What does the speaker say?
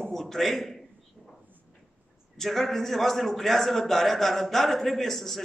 Cu 3. Încercarea credinței voastre lucrează răbdarea, dar răbdarea trebuie să se